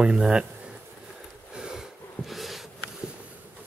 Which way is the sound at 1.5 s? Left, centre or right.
Centre.